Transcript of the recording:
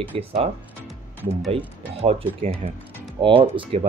के साथ मुंबई पहुंच चुके हैं। और उसके बाद।